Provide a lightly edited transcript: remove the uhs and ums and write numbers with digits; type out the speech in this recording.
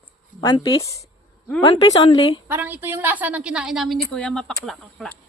One piece? One piece only. Parang ito yung lasa ng kinain namin ni Kuya, mapakla-kakla.